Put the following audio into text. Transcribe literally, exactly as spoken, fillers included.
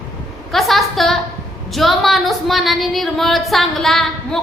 कसं असतं, जो माणूस मनाने निर्मळ, चांगला.